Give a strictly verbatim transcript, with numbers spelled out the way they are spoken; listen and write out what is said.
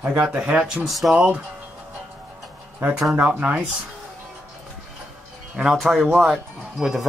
I got the hatch installed. That turned out nice. And I'll tell you what, with the